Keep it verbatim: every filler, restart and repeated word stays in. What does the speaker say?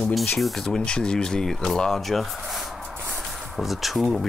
Windshield, because the windshield is usually the larger of the two.